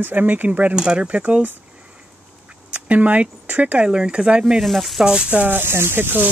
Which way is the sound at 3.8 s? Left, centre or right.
Centre.